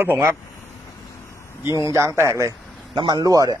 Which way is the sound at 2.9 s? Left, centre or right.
Right.